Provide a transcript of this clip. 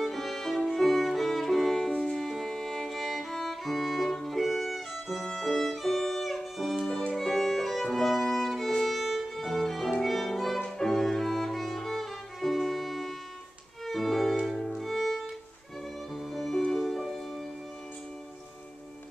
(no speech)